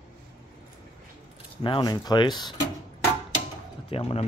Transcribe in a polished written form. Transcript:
mounting place. I think I'm going to